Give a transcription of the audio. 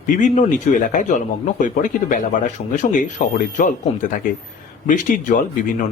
বিভিন্ন নিচু এলাকায় জলমগ্ন হয়ে পড়ে, কিন্তু বেলা বাড়ার সঙ্গে সঙ্গে শহরের জল কমতে থাকে। বৃষ্টির জল বিভিন্ন।